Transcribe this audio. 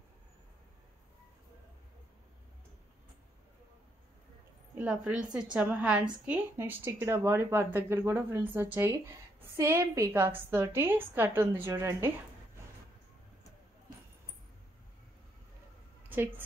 ఇలా ఫ్రిల్స్ ఇచ్చాము హ్యాండ్స్కి. నెక్స్ట్ ఇక్కడ బాడీ పార్ట్ దగ్గర కూడా ఫ్రిల్స్ వచ్చాయి. సేమ్ పీకాక్స్ తోటి స్కర్ట్ ఉంది చూడండి. చెక్స్.